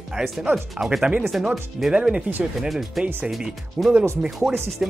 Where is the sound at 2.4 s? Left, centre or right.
Centre.